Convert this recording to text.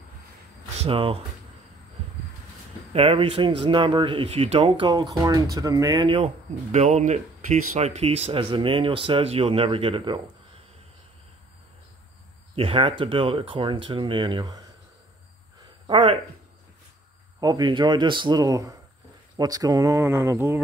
So everything's numbered. If you don't go according to the manual, building it piece by piece as the manual says, you'll never get it built. You have to build it according to the manual. All right. Hope you enjoyed this little what's going on on the Bluebird.